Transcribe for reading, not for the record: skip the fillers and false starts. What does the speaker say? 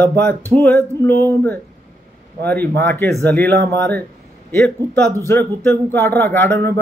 डब्बा थू है तुम लोगों पे, तुम्हारी माँ के जलीला मारे। एक कुत्ता दूसरे कुत्ते को काट रहा गार्डन में।